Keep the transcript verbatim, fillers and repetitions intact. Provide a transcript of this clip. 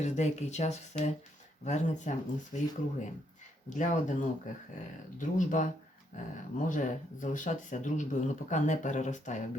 Через деякий час все вернеться на свої круги. Для одиноких е, дружба е, може залишатися дружбою, але поки не переростає в.